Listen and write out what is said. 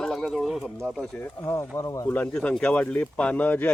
लागल्या जवळजवळ समजा आता असे. हो, बरोबर. फुलांची संख्या वाढली, पानं जे.